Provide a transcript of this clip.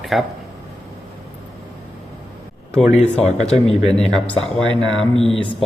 ครับ ตัวรีสอร์ทก็จะมีเป็นนี่ครับสระว่ายน้ำมีสป